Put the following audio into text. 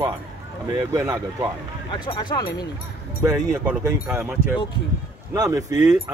Amɛ. Amɛyɛ gbɛi ni akɛtsɛɔ amɛ. Atsɛɔ amɛ mɛni? Gbɛi yɛ kpalɔ kɛ mikai matsɛ. Okay. Ni amɛfee.